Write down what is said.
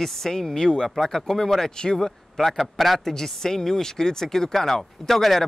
De 100 mil, a placa comemorativa, placa prata de 100 mil inscritos aqui do canal. Então, galera,